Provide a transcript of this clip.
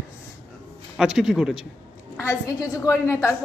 আজকে কি ঘটেছে? আজকে কিছু করি না, তারপর।